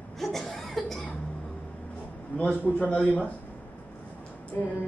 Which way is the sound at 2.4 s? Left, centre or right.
Left.